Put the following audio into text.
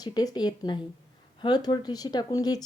Taste येत नाही. हळद थोडीशी टाकून घ्यायची.